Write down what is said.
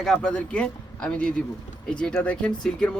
আপনাদেরকে আমি দিয়ে দিব। এই যে এটা দেখেন সিল্কের।